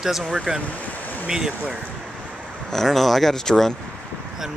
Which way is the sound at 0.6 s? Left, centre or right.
Left.